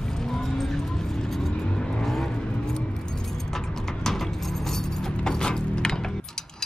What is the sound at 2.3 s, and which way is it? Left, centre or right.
Vehicle, left.